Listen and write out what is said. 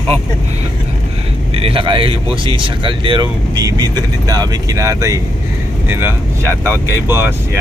Hindi nila kaya ubusin sa kaldero bibi doon. Ang dami kinatay. You know? Shout out kay boss.